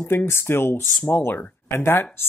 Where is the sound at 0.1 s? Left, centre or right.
Left.